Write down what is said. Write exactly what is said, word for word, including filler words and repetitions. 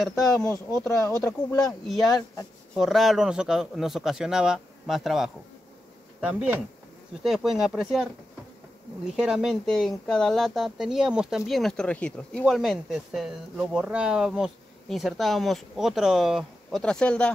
Insertábamos otra, otra cúpula y ya borrarlo nos, nos ocasionaba más trabajo. También, si ustedes pueden apreciar, ligeramente en cada lata teníamos también nuestros registros. Igualmente se lo borrábamos, insertábamos otra, otra celda.